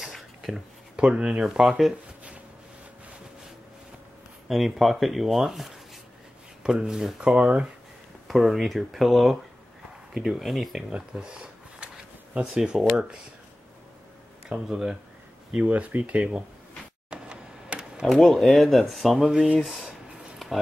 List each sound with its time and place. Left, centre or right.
0.0 s a sound: centre
0.9 s speech: centre
1.4 s speech: centre
4.5 s speech: centre
10.9 s speech: centre
14.7 s speech: centre
15.5 s speech: right
17.1 s a sound: centre
18.0 s speech: centre
20.4 s a sound: centre